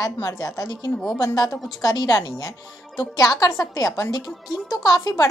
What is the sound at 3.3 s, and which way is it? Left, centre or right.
A woman's voice, left.